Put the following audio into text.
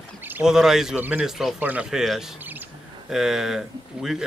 Authorize your Minister of Foreign Affairs,